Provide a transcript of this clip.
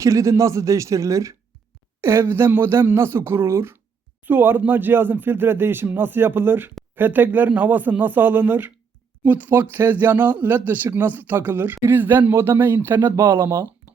Kilidi nasıl değiştirilir? Evde modem nasıl kurulur? Su arıtma cihazın filtre değişimi nasıl yapılır? Peteklerin havası nasıl alınır? Mutfak tezgahına led ışık nasıl takılır? Prizden modeme internet bağlama.